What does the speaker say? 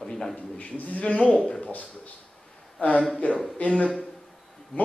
of the United Nations is even more preposterous. In the